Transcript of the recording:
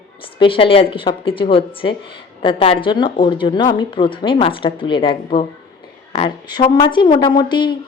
Specially আজকে সব কিছু হচ্ছে, তা তার জন্য ওর জন্য আমি প্রথমেই মাছটা তুলে রাখবো। আর সব মাছই মোটামুটি।